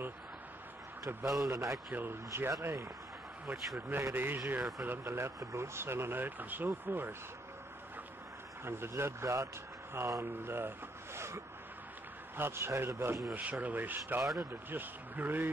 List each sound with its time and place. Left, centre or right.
1.0 s a man's voice: right
1.9 s speech: right
3.4 s speech: right
5.0 s speech: right
8.6 s speech: right
13.3 s speech: right